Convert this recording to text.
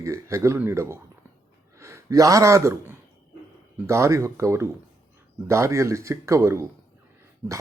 ಹೆಗಲು ನೀಡಬಹುದು. ಯಾರಾದರೂ ದಾರಿ ಹೊಕ್ಕವರು, ದಾರಿಯಲ್ಲಿ ಸಿಕ್ಕವರು.